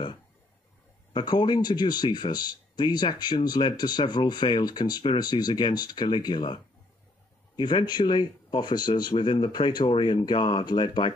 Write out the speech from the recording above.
According to Josephus, these actions led to several failed conspiracies against Caligula. Eventually, officers within the Praetorian Guard led by